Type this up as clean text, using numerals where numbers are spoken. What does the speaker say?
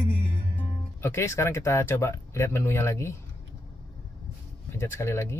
Oke, sekarang kita coba lihat menunya lagi. Pencet sekali lagi.